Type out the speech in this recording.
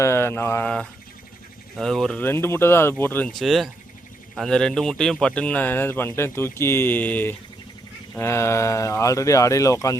நான் அது ஒரு 2 முட்டை தான் அது போட்டுருந்துச்சு. அந்த 2 முட்டையும் பட்டுன்னு நான் என்ன பண்ணிட்டேன், தூக்கி ஆல்ரெடி அடையில் உட்காந்து.